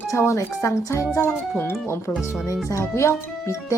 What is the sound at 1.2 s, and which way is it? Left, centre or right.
Speech, left.